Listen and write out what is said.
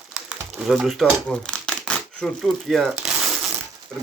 За доставку. Що тут я.